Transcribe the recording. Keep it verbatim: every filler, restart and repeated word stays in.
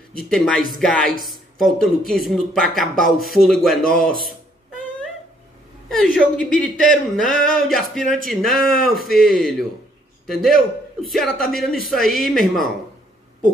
De ter mais gás, faltando quinze minutos para acabar, o fôlego é nosso. É jogo de biriteiro não, de aspirante não, filho. Entendeu? O Ceará tá virando isso aí, meu irmão.